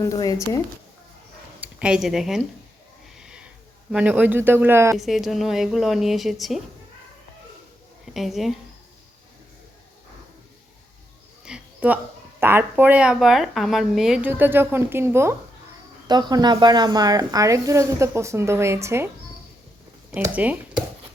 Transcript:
হয়েছে। এই যে দেখেন, মানে ওই জুতাগুলো সেই জন্য এগুলো নিয়ে এসেছি। এই যে, তো তারপরে আবার আমার মেয়ের জুতা যখন কিনবো তখন আবার আমার আরেক জোড়া জুতা পছন্দ হয়েছে। এই যে।